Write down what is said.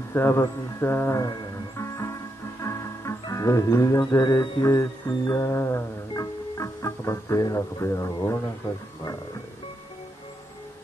בכניסה בכניסה, והיא גם דלת יציאה, המפתח בארון החשמל.